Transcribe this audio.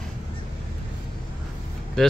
This